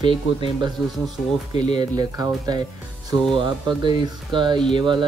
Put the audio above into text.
Fake होते हैं, बस दोस्तों शो ऑफ के लिए रखा होता है। सो आप अगर इसका ये वाला।